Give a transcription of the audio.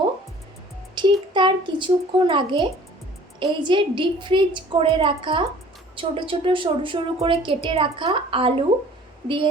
ঠিক তার কিছুক্ষণ আগে এই যে ডিপ ফ্রিজ করে রাখা ছোট ছোট সরু সরু করে কেটে রাখা আলু দিয়ে।